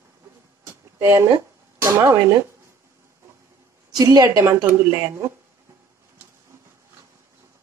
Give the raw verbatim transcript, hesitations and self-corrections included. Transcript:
ತೇನು ನಮ್ಮ ಅವೇನು ಚಿಲ್ಲಿ ಅಡ್ಡೆ ಮಂತೊಂದುಲ್ಲೇನು.